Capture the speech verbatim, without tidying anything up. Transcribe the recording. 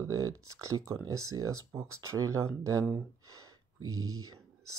Let's click on S A S box trailer, then we